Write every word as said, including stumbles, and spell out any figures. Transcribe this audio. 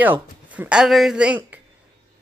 From Editors Incorporated.